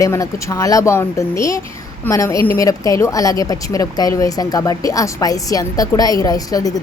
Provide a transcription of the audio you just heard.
మనకు చాలా బాగుంటుంది. మనం ఎండుమిరపకాయలు అలాగే పచ్చిమిరపకాయలు వేసాం కాబట్టి ఆ స్పైసీ అంతా కూడా ఈ రైస్లో దిగుతుంది.